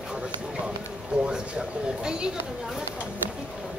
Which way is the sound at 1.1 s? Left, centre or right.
Centre.